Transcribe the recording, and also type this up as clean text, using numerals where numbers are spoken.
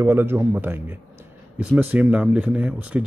वाला जो हम बताएंगे, इसमें सेम नाम लिखने हैं, उसके।